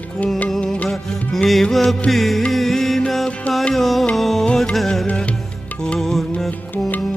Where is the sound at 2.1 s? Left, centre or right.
Centre.